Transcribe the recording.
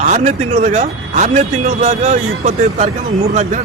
6ನೇ ತಿಂಗಳದಾಗ 25 ತಾರೀಕು ಅಂದ್ರೆ 3-4 ದಿನ.